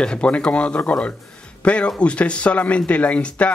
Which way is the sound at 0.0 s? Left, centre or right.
Centre.